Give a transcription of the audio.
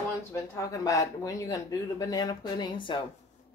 Everyone's been talking about when you're going to do the banana pudding, so.